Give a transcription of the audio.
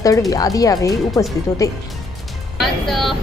तडवी आदी यावेळी उपस्थित होते. आज.